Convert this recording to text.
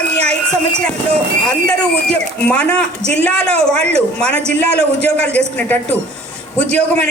ఈ 5 సంవత్సరాల్లో అందరూ మన జిల్లాలో వాళ్ళు మన జిల్లాలో ఉద్యోగాలు చేసుకునేటట్టు ఉద్యోగం.